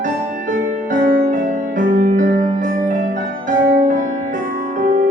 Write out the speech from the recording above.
(no speech)